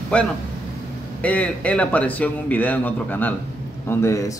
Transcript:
Bueno, él apareció en un video en otro canal, donde